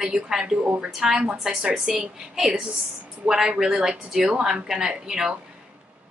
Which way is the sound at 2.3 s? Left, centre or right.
Centre.